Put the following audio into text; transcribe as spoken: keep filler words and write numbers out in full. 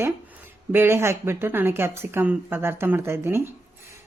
ಬೇಳೆ ಹಾಕಿಬಿಟ್ಟು ನಾನು ಕ್ಯಾಪ್ಸಿಕಮ್ ಪದಾರ್ಥ ಮಾಡ್ತಾಯಿದ್ದೀನಿ.